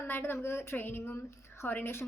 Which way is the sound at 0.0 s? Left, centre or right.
Left.